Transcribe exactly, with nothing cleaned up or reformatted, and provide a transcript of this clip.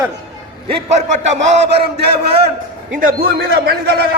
இப்பேற்பட்ட மாபெரும் தேவன் இந்த பூமியில மனிதனாக.